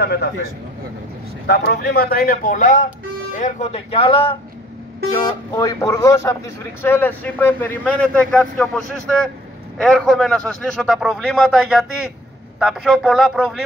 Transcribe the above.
Μεταφέρει. Τα προβλήματα είναι πολλά, έρχονται κι άλλα και ο Υπουργός από τις Βρυξέλλες είπε: περιμένετε, κάτσετε όπως είστε, έρχομαι να σας λύσω τα προβλήματα, γιατί τα πιο πολλά προβλήματα.